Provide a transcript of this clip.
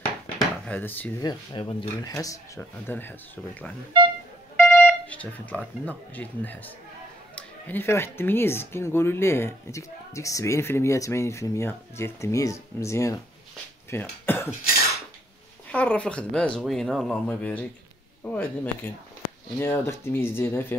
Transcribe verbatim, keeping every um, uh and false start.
هذا ال silver غيبغي نديرو نحاس، هذا نحاس شوف يطلع لنا، شتا فين طلعت لنا جيت النحاس. يعني فيها واحد التمييز كي نقولوا ليه ديك ديك سبعين في المية ثمانين في المية ديال التمييز مزيانه فيها. حارة في الخدمة زوينة اللهم بارك. وهذا ما كان يعني هذاك التمييز ديالها فيها.